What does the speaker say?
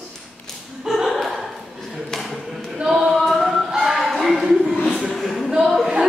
No.